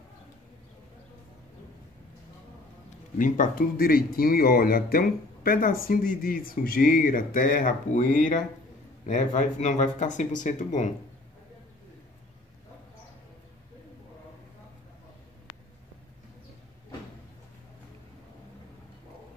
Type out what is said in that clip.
Limpa tudo direitinho e olha, até um pedacinho de sujeira, terra, poeira, né? Não vai ficar 100% bom.